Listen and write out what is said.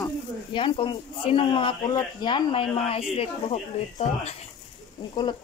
Yan, kung sinong mga kulot yan, may mga straight buhok dito. Yung kulot.